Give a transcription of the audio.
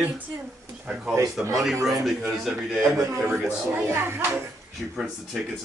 You too. I call this the money room because every day whatever gets sold, she prints the tickets.